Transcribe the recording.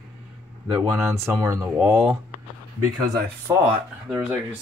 that went on somewhere in the wall, because I thought there was actually